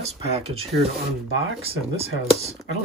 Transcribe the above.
This package here to unbox, and this has, I don't